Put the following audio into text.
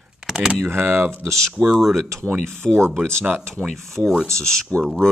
And you have the square root of 24, but it's not 24, it's the square root.